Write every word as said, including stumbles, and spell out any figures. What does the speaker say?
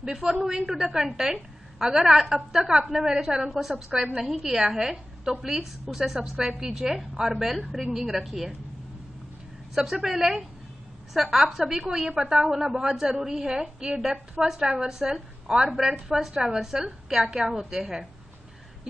Before moving to the content, अगर अब तक आपने मेरे चैनल को सब्सक्राइब नहीं किया है तो प्लीज उसे सब्सक्राइब कीजिए और बेल रिंगिंग रखिए। सबसे पहले आप सभी को ये पता होना बहुत जरूरी है कि depth first traversal और breadth first traversal क्या क्या होते हैं।